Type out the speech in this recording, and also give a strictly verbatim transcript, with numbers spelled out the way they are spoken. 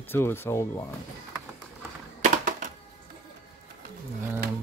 Two is old one. And